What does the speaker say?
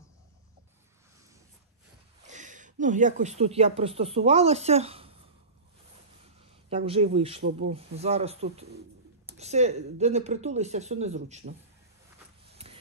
Ну, якось тут я пристосувалася. Так вже й вийшло, бо зараз тут все, де не притулися, все незручно.